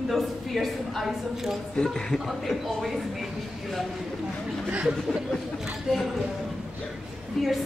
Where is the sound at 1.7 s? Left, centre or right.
Centre.